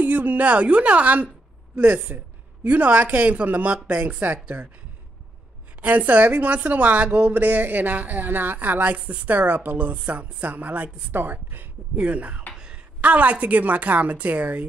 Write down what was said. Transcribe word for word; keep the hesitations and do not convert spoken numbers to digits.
You know, you know, I'm, listen, you know, I came from the mukbang sector. And so every once in a while I go over there and I, and I, I like to stir up a little something, something. I like to start, you know. I like to give my commentary.